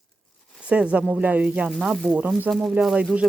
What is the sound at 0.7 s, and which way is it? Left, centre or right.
Speech, centre.